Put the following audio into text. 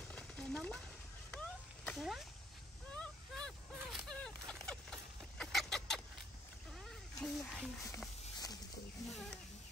នំមកណា។